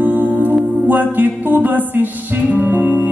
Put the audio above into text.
Lua que tudo assistiu.